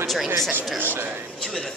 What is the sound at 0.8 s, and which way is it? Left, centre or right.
Speech, right.